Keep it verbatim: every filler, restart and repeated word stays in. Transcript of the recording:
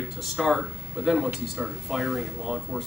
To start, but then once he started firing at law enforcement.